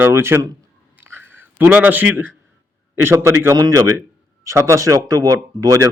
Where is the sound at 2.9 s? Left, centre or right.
Right.